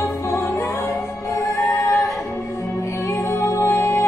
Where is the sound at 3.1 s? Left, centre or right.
Left.